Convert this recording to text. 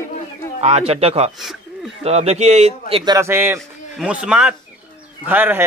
अच्छा देखो, तो अब देखिए एक तरह से मुस्मात घर है।